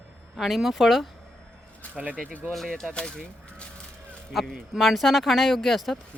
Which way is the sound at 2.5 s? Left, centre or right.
Centre.